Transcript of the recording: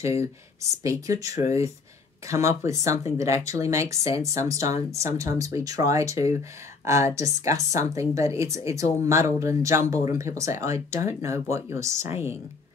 To speak your truth, come up with something that actually makes sense. Sometimes we try to discuss something, but it's all muddled and jumbled, and people say, I don't know what you're saying.